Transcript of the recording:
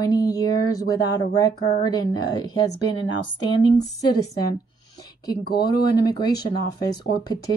Years without a record and has been an outstanding citizen, can go to an immigration office or petition.